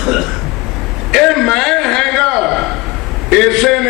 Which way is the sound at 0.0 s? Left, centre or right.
Centre.